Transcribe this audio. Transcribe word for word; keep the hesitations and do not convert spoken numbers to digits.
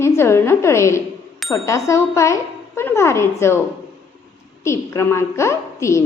जळणं टळेल. छोटासा उपाय पण भारी चव. टीप क्रमांक तीन.